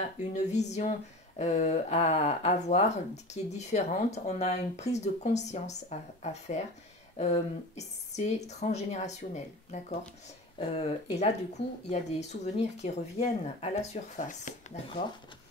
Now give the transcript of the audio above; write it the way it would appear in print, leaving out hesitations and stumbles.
Une vision à avoir qui est différente, on a une prise de conscience à faire, c'est transgénérationnel, d'accord? Et là, du coup, il y a des souvenirs qui reviennent à la surface, d'accord?